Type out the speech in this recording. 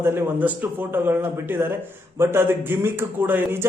ಒಂದಷ್ಟು ಫೋಟೋಗಳನ್ನ ಬಿಟ್ಟಿದ್ದಾರೆ. ಬಟ್ ಅದು ಗಿಮಿಕ್ ಕೂಡ ನಿಜ.